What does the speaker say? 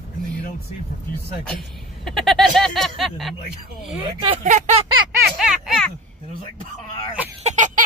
And then you don't see it for a few seconds. And I'm like, oh my God. And I was like, bar.